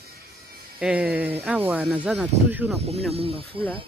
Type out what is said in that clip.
Awa naza na toujours na commune ya Mont-Ngafula.